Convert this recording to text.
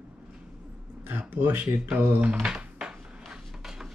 Tapos itong